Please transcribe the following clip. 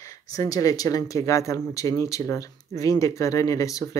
Sângele cel închegat al mucenicilor vindecă rănile sufletului.